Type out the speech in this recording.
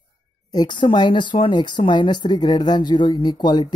X minus 1 x minus 3 greater than 0 inequality.